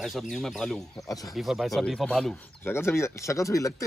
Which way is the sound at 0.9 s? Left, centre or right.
Left.